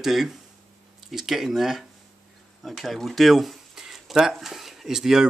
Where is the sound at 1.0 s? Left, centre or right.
Centre.